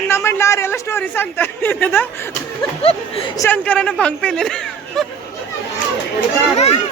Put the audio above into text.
त्यांना म्हणलं आर्याला स्टोरी सांगता, शंकरानं भांग पेलेलं.